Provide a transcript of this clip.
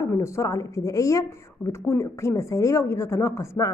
من السرعة الابتدائية، وبتكون قيمة سالبة، ودي بتتناقص مع.